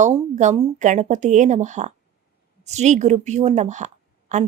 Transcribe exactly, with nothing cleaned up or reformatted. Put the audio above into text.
ఓం గం గణపతయే నమః. శ్రీ గురుభ్యో నమః.